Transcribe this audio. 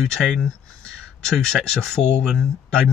10, two sets of four, and they